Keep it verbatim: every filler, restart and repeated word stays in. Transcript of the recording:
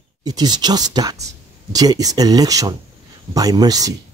It is just that there is election by mercy.